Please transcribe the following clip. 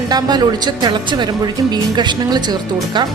രണ്ടാം പാൽ ഒഴിച്ച് തിളച്ച് വരുമ്പോഴേക്കും മീൻ കഷ്ണങ്ങൾ ചേർത്ത് കൊടുക്കാം.